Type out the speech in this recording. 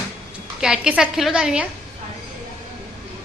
Cat के साथ खेलो दानिया.